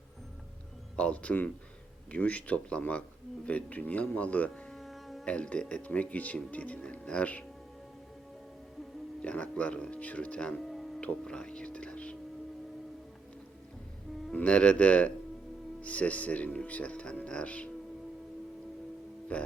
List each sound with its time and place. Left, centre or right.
0.9 s speech: left
4.7 s music: centre
5.2 s speech: left
9.2 s speech: left
10.6 s music: centre
11.0 s speech: centre
14.3 s speech: left
19.3 s speech: left